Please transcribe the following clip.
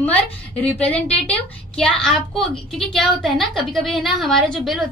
representative, क्या आपको, क्योंकि क्या होता है ना, कभी कभी है ना हमारा जो बिल होता